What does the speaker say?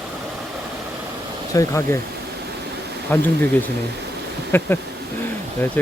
저희 가게 관중들 계시네. 네, 제.